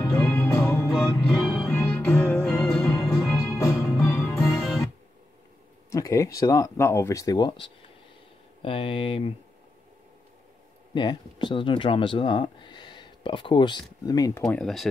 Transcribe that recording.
Don't know what you get. Okay, so that obviously works. Yeah, so there's no dramas with that. But of course, the main point of this